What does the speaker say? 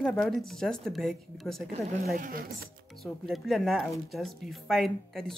About it is just the bag, because I don't like bags. So pila pila now I will just be fine.